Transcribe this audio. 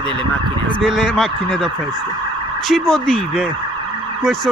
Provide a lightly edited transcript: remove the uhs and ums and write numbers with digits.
Delle macchine da festa. Ci può dire questo